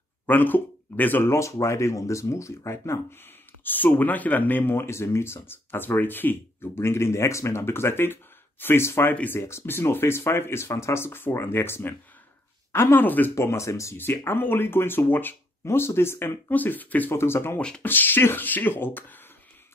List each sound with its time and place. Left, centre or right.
0.3 s speech: left
1.3 s speech: left
9.1 s speech: left
9.4 s speech: left
13.3 s speech: left
13.9 s speech: left
17.1 s speech: left
17.6 s speech: centre
17.8 s speech: left